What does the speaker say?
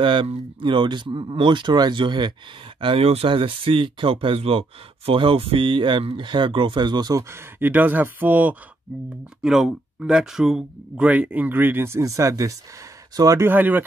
You know, just moisturize your hair. And it also has a sea kelp as well for healthy hair growth as well. So it does have four, you know, natural great ingredients inside this. So I do highly recommend.